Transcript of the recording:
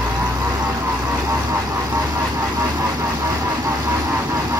(no speech)